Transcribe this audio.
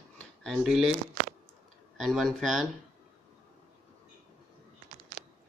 and relay and one fan.